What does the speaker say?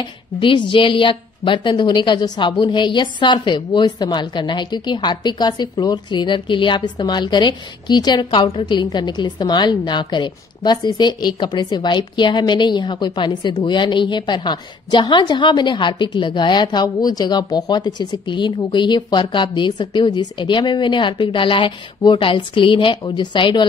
Dish jail या बर्तन धोने का जो साबुन है या सर्फ है वो इस्तेमाल करना है, क्योंकि हार्पिक का सिर्फ फ्लोर क्लीनर के लिए आप इस्तेमाल करें, kitchen counter clean करने के लिए इस्तेमाल ना करें। बस इसे एक कपड़े से वाइप किया है मैंने, यहाँ कोई पानी से धोया नहीं है, पर हाँ जहां जहां मैंने हार्पिक लगाया था वो जगह बहुत अच्छे से क्लीन हो गई है। फर्क आप देख सकते हो, जिस एरिया में मैंने हार्पिक डाला है वो टाइल्स क्लीन है और जो साइड वाला